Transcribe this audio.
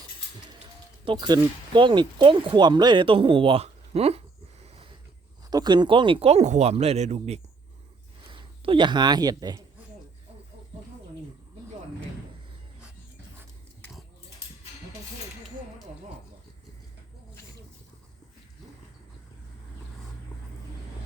โตขึ้นกงนี่กงขวมเลยเด้ โตฮู้บ่ หึ โตขึ้นกงนี่กงขวมเลยเด้ดุกดิก โตอย่าหาเฮ็ดเด้ เอาทั้งอันนี้มันย้อนแม่นบ่ เอาทั้งโค้ง ทั้งโค้งมันออกนอกบ่